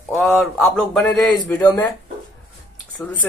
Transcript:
और आप लोग बने रहे इस वीडियो में शुरू से।